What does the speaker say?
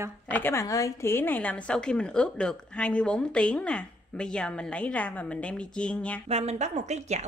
Đây các bạn ơi, thì cái này là sau khi mình ướp được 24 tiếng nè. Bây giờ mình lấy ra và mình đem đi chiên nha. Và mình bắt một cái chảo.